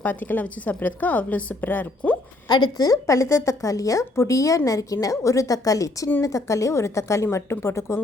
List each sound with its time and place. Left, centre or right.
0.0 s a woman's voice: left
2.7 s a woman's voice: left